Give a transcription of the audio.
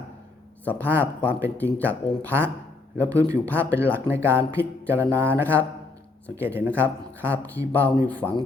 สภาพความเป็นจริงจากองค์พระ และพื้นผิวพระเป็นหลักในการพิจารณานะครับ สังเกตเห็นนะครับคราบขี้เบ้านี่ฝัง